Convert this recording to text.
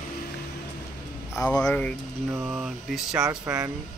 Our discharge fan.